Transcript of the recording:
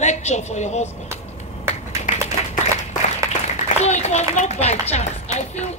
Lecture for your husband. So it was not by chance. I feel.